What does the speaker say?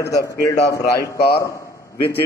The field of ripe corn with.